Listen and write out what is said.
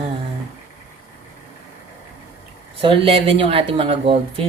So, 11 yung ating mga goldfish.